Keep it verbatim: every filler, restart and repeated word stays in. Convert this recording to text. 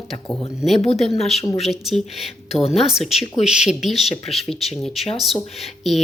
Такого не буде в нашому житті, то нас очікує ще більше пришвидшення часу і.